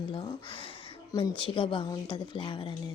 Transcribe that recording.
మంచిగా బాగుంటుంది ఫ్లేవర్ అనేది.